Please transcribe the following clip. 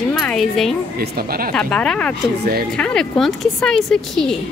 Demais, hein? Esse tá barato, hein? Tá barato. XL. Cara, quanto que sai isso aqui?